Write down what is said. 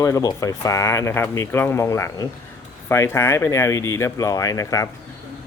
ด้วยระบบไฟฟ้านะครับ มีกล้องมองหลัง ไฟท้ายเป็น LED เรียบร้อยนะครับ